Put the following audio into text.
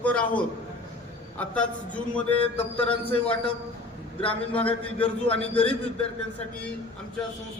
आहोत. आताच जूनमध्ये दप्तरांचे वाटप ग्रामीण भागातील गरजू आणि गरीब विद्यार्थ्यांसाठी आमच्या संस्थेने.